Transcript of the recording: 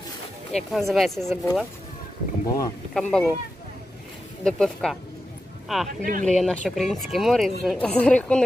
Як називається, забула? Камбала. Камбалу. До пивка. А, люблю я наше українське море за рахунок.